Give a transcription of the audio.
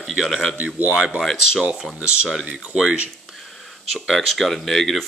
You got to have the y by itself on this side of the equation. So x got a negative